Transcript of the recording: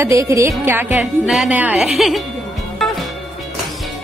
देख रही है क्या क्या नया नया आया है।